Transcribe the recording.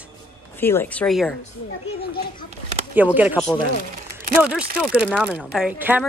Felix, right here. Okay, then get a couple. Yeah, we'll get a couple of them. No, there's still a good amount in them. All right, camera.